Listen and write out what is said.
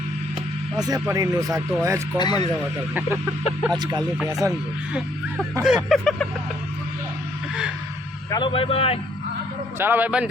હશે પનીરનું શાક તો હોય જ, કોમન છે હોટલ, આજકાલની ફેશન છે. ચાલો, બાય બાય. ચાલો ભાઈ બંધ.